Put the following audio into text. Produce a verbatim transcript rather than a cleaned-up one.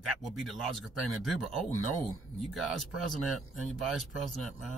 That would be the logical thing to do. But oh no, you guys president and your vice president, man.